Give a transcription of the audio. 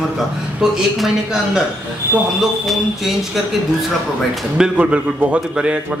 का, तो एक महीने का अंदर तो हम लोग फोन चेंज करके दूसरा प्रोवाइड करते हैं। बिल्कुल बिल्कुल, बहुत ही बढ़िया एक।